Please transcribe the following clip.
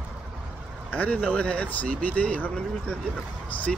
I didn't know it had CBD. Hold on, let me read that. Yeah.